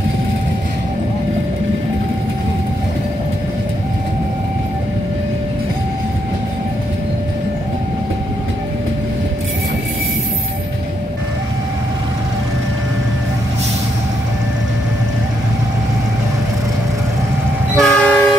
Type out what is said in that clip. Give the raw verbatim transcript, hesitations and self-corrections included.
(no speech)